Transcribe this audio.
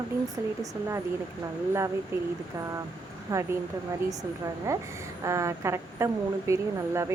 அப்படின்னு சொல்லிட்டு சொல்ல, அது எனக்கு நல்லாவே தெரியுதுக்கா அப்படின்ற மாதிரி சொல்கிறாங்க. கரெக்டாக 3 பேரையும் நல்லாவே.